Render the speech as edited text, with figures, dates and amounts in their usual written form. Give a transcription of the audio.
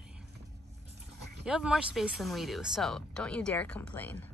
You have more space than we do, so don't you dare complain.